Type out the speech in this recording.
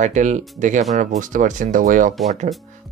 Title দেখে আপনারা বুঝতে পারছেন, the way of water.